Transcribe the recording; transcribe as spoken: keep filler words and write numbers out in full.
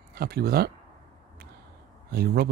Happy with that. A rubber